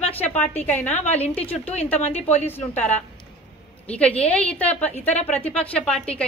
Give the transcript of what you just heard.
ప్రతిపక్ష పార్టీకైనా వాళ్ళ ఇంటి చుట్టూ ఇంతమంది పోలీసులు ఉంటారా? ఇక ఏ ఇతర ప్రతిపక్ష పార్టీకైనా.